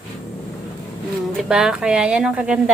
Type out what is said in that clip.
Diba? Kaya yan ang kaganda.